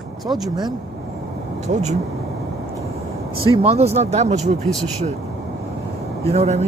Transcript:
Told you, man. Told you. See, Mondo's not that much of a piece of shit. You know what I mean?